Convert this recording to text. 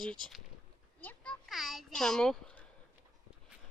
Nie pokażę. Czemu?